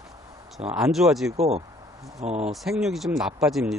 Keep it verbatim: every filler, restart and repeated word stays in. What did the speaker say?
안 좋아지고 어, 생육이 좀 나빠집니다.